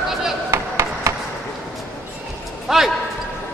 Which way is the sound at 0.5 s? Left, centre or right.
Right.